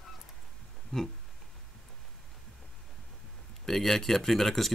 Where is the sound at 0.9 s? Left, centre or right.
Left.